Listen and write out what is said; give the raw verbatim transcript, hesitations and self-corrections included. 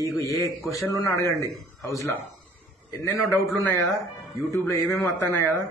మీకు ఏ క్వశ్చన్లు ఉన్నా అడగండి. హౌస్లో ఎన్నెన్నో డౌట్లు ఉన్నాయి కదా, యూట్యూబ్లో ఏమేమో వస్తున్నాయి కదా.